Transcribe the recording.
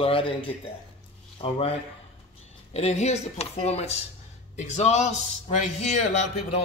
I didn't get that. All right. And then here's the performance exhaust right here. A lot of people don't